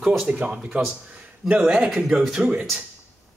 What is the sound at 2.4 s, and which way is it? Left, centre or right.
Speech, right.